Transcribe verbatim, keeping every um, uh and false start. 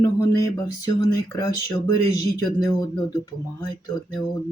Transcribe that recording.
Неба, всього найкращого. Бережіть одне одного, допомагайте одне одному.